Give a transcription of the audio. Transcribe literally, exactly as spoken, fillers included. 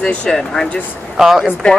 Position. I'm just, Uh, just.